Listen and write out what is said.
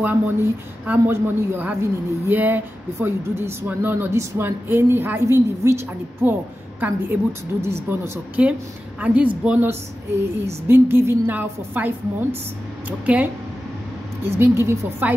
How much money you're having in a year before you do this one. No, this one, anyhow, even the rich and the poor can be able to do this bonus, okay? And this bonus is being given now for 5 months, okay? It's been given for 5.